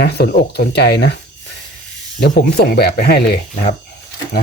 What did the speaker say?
สนอกสนใจนะ เดี๋ยวผมส่งแบบไปให้เลยนะครับ